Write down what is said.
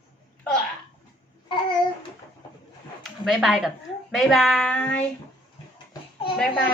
บายบายก่อนบายบาย บายบาย.